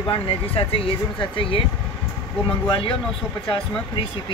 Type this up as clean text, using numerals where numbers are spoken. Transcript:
बाहण ने जिसा चाहिए, जुणसा चाहिए, वो मंगवा लियो, 950 में फ्री शिपिंग।